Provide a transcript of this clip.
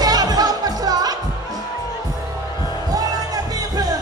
Hold on, the people.